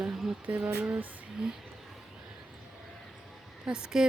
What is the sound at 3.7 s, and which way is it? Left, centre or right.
Speech, centre.